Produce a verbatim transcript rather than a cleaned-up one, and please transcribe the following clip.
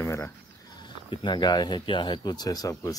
मेरा कितना गाय है, क्या है, कुछ है, सब कुछ।